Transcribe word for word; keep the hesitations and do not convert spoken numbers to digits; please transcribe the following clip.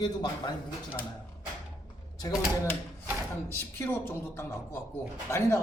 무게도 막 많이 무겁진 않아요. 제가 볼 때는 한 십 킬로그램 정도 딱 나올 것 같고 많이 나가.